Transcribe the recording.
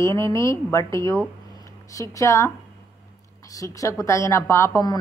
దేనిని బట్టియు శిక్షకు తగిన పాపము.